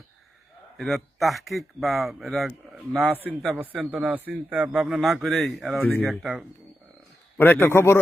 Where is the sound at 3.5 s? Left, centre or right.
Right; by 6.3 s centre.